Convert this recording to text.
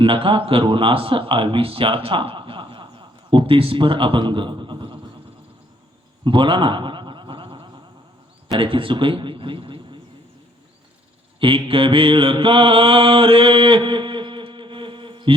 नका करू नास आयुष्याचा. उपदेशपर अभंग. बोला ना, त्याची चूक आहे. एक वेळ करे.